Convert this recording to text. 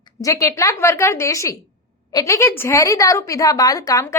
જે કેટલાક વર્કર દેશી એટલે કે ઝેરી દારૂ પીધા બાદ કામ.